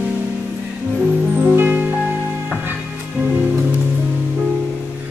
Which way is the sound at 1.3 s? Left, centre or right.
Right.